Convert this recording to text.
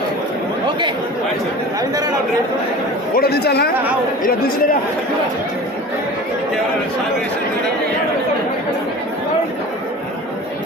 Photo దించాలా? ఇలా దించలేదా?